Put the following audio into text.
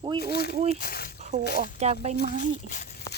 อุ้ยอุ้ยอุ้ยโผล่ออกจากใบไม้